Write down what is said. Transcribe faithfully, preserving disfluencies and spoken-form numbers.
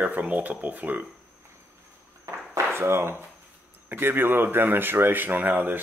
For multiple flute. So I give you a little demonstration on how this